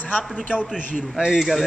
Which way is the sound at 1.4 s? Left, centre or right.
Centre.